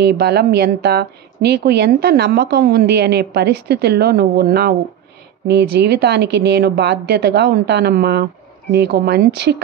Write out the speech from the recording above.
నీ బలం ఎంత, నీకు ఎంత నమ్మకం ఉంది అనే పరిస్థితుల్లో నువ్వు ఉన్నావు. నీ జీవితానికి నేను బాధ్యతగా ఉంటానమ్మా. నీకు మంచి.